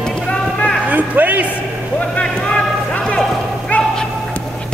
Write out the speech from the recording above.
Keep it on the mat. Place. Pull it back on. Now go. Go.